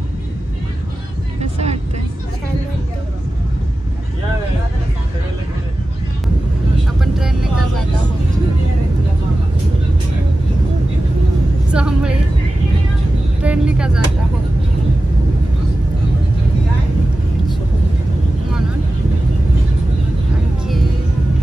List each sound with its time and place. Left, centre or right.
1.4 s vehicle: right
7.0 s vehicle: centre
11.7 s music: centre
13.4 s vehicle: centre